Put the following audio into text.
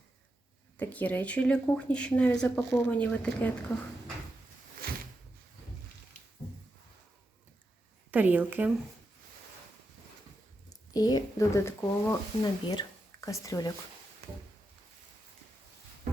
Такі речі для кухні ще навіть запаковані в етикетках. Тарілки. І додатково набір кастрюльок.